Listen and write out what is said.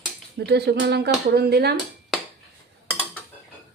দুটো শুকনো লঙ্কা ফোড়ন দিলাম।